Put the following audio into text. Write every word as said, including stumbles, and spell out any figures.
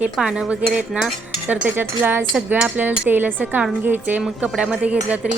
ते पानं वगैरे आहेत ना, तर त्याच्यातला सगळं आपल्याला तेल असं काढून घ्यायचं आहे. मग कपड्यामध्ये घेतलं तरी.